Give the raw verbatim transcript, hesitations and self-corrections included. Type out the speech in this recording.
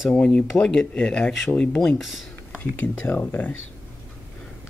So when you plug it, it actually blinks, if you can tell, guys.